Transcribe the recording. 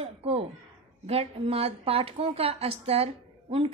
को पाठकों का स्तर। उन।